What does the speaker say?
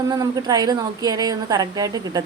ഒന്ന് നമുക്ക് ട്രയൽ നോക്കിയാലേ ഒന്ന് കറക്റ്റായിട്ട് കിട്ടത്തുള്ളൂ.